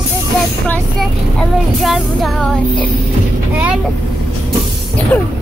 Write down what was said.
Then press it and then drive down. And.